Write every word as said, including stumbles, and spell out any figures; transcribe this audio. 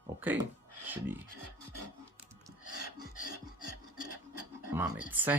Ok, czyli mamy C.